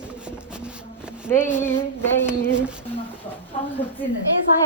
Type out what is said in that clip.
내일, 내일. 인사해.